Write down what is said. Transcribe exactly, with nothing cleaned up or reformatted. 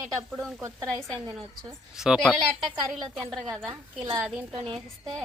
తినేటప్పుడు ఇంకొత్త రైస్ అయినా తినొచ్చు. సూపర్. పిల్లలు ఎట్ట కర్రీలో తినరు కదా, ఇలా దీంట్లో వేసిస్తే.